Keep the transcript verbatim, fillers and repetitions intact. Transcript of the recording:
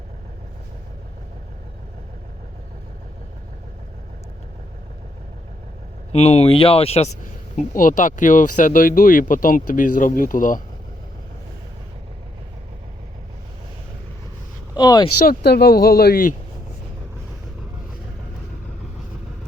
Ну, я зараз отак його все дойду і потім тобі зроблю туди. Ой, що в тебе в голові?